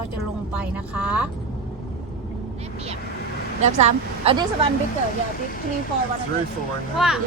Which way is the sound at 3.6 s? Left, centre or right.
Centre.